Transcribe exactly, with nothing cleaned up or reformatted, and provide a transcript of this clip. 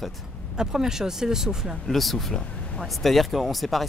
La première chose, c'est le souffle. Le souffle. Ouais. C'est-à-dire qu'on ne sait pas.